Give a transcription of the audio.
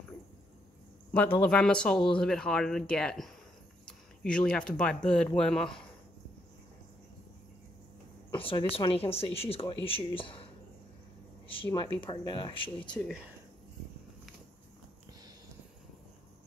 But the levamisole is a bit harder to get. Usually you have to buy bird wormer. So this one you can see she's got issues. She might be pregnant actually too.